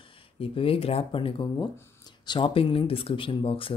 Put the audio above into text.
இப்போவே கிராப் பண்ணிக்கோங்க. Shopping link description பாக்ஸில்.